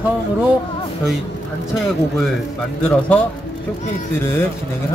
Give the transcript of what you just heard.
처음으로 저희 단체곡을 만들어서 쇼케이스를 진행을.